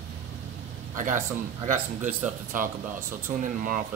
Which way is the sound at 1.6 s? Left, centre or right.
Right.